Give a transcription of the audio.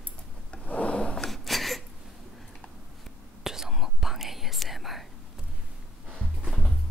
추석 먹방 ASMR.